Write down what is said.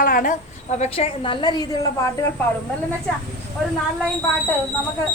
ആളാണ്, പക്ഷെ നല്ല രീതിയിലുള്ള പാട്ടുകൾ പാടും. മെർലിനച്ച ഒരു 4 ലൈൻ പാട്ട് നമുക്ക്.